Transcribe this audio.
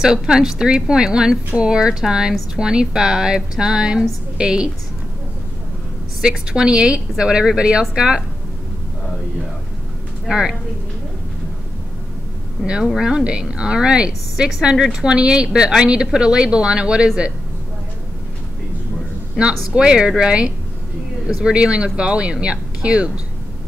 So punch 3.14 times 25 times 8. 628, is that what everybody else got? Yeah. All right. No rounding. All right, 628, but I need to put a label on it. What is it? Feet squared. Not squared, right? Because we're dealing with volume. Yeah, cubed.